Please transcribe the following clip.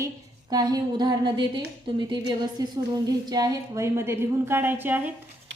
काही उदाहरणं देते, तुम्ही ते व्यवस्थित सोडवून घ्यायचे आहेत, वहीमध्ये लिहून काढायचे आहेत.